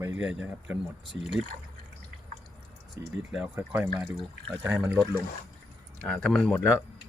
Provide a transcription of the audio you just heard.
ไปเรื่อยนะครับ จนหมด 4 ลิตร 4 ลิตรแล้วค่อยๆมาดู เราจะให้มันลดลง ถ้ามันหมดแล้ว